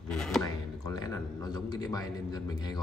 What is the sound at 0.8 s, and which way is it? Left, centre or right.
A man's voice, centre.